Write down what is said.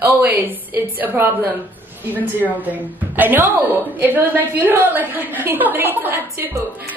Always. It's a problem. Even to your own thing. I know. If it was my funeral, like, I'd be late to that too.